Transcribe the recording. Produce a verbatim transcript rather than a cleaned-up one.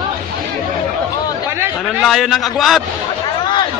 Anong layo ng agwat?